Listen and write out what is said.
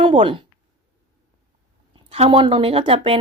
ข้างบนตรงนี้ก็จะเป็น